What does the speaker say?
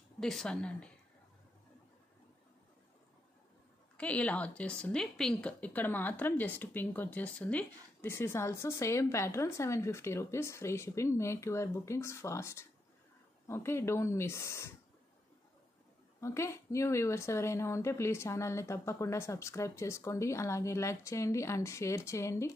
This one అండి. Okay, ఇలా వచ్చేస్తుంది పింక్. ఇక్కడ మాత్రం జస్ట్ పింక్ వచ్చేస్తుంది. This is also same pattern, 750 rupees, free shipping. Make your bookings fast. Okay, don't miss. Okay, new viewers ఎవరైనా ఉంటే ప్లీజ్ ఛానల్ని తప్పకుండా సబ్స్క్రైబ్ చేసుకోండి. అలాగే లైక్ చేయండి అండ్ షేర్ చేయండి.